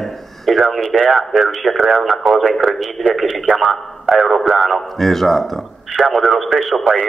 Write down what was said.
E da un'idea è riuscì a creare una cosa incredibile che si chiama Aeroplano. Esatto. Siamo dello stesso paese.